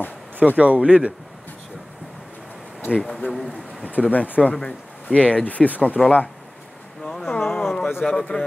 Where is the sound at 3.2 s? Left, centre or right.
Left.